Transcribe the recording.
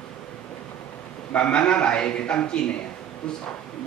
慢慢仔来，袂当紧的啊，不是。